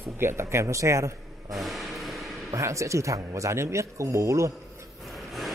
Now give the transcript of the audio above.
Phụ kiện tặng kèm theo xe thôi. Và hãng sẽ trừ thẳng vào giá niêm yết công bố luôn.